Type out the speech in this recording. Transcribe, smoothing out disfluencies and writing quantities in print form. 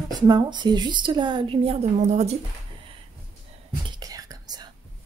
C'est marrant, c'est juste la lumière de mon ordi qui éclaire comme ça.